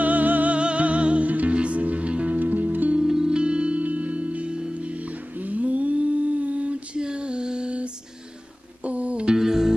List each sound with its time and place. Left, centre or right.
0.0 s music: right
0.6 s music: right
2.3 s music: right
3.0 s music: centre; by 7.0 s right
7.0 s female singing: right
8.8 s music: right
9.4 s music: centre